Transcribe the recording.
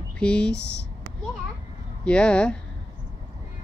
Peas. Yeah. Yeah.